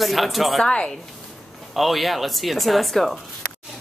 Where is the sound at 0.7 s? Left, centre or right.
Centre.